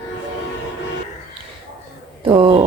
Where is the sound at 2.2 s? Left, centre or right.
Right.